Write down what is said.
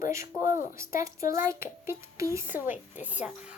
Школу, ставте лайки, підписуйтеся.